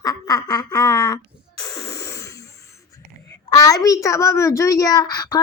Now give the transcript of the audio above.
Abi tamam özür ya.